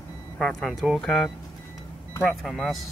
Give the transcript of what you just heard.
Right front door card, right front master.